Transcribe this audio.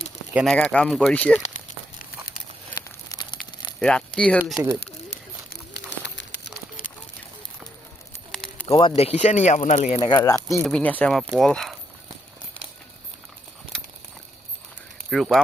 কেনেকা কাম কৰিছে। ৰাতি হৈ গৈছেগৈ। ক'ৰবাত দেখিছে নেকি আপোনালোকে এনেকা ৰাতি? পিনে আছে আমাৰ পল। ৰূপা।